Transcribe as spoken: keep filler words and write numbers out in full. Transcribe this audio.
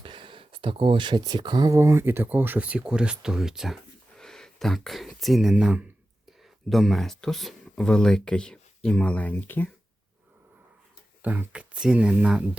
З такого ще цікавого і такого, що всі користуються. Так, ціни на Доместос, великий і маленький. Так, ціни на